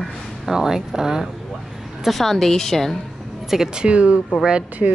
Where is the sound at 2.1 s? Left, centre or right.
Centre.